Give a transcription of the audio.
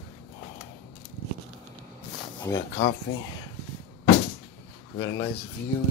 We got coffee. We got a nice view.